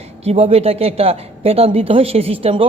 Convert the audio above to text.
কীভাবে এটাকে একটা প্যাটার্ন দিতে হয় সেই সিস্টেমটাও।